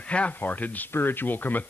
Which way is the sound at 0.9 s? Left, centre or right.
Left.